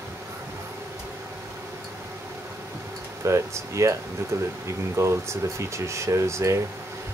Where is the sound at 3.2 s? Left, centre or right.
Right.